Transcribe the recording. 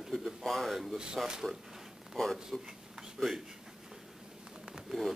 To define the separate parts of speech. You know,